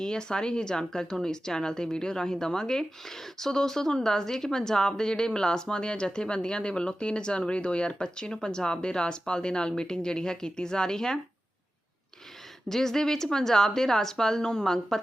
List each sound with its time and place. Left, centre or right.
0.0 s speech: centre
12.6 s speech: centre